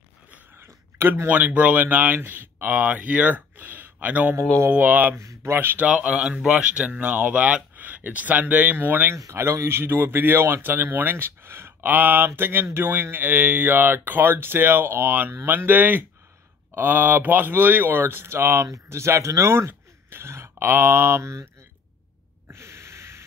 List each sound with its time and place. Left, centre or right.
0.3 s speech: right
5.1 s speech: right
5.9 s speech: centre
9.1 s speech: right
22.5 s a sound: right